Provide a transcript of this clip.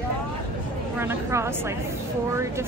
Run across like 4 different